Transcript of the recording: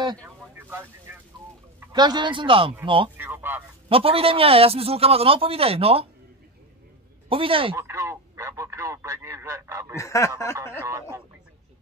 Každý den jsem tam, no. No povídej mě, já jsem s holkama, no povídej, no. Povídej. Já potřebuji peníze, aby jsem dokázal nakoupit.